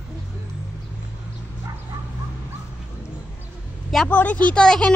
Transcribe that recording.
Ya, pobrecito, déjenlo.